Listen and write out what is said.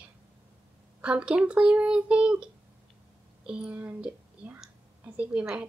Pumpkin flavor, I think. And yeah, I think we might have